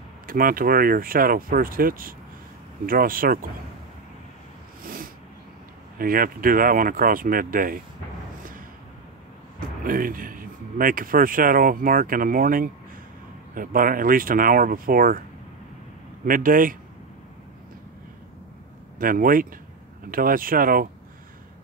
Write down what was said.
Come out to where your shadow first hits and draw a circle. And you have to do that one across midday. Make your first shadow mark in the morning, about at least an hour before midday. Then wait until that shadow